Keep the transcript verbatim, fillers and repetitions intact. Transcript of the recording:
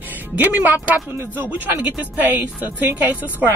Give me my props when it's due. We trying to get this page to ten K subscribers.